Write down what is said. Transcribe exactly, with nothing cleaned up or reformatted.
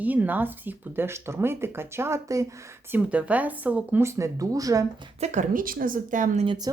І нас всіх буде штормити, качати, всім буде весело, комусь не дуже. Це кармічне затемнення, це.